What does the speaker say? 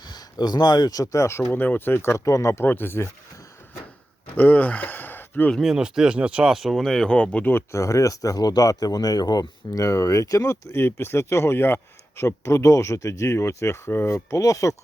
Знаючи те, що вони оцей картон на протязі плюс-мінус тижня часу вони його будуть гризти, глодати, вони його викинуть. І після цього я, щоб продовжити дію оцих полосок,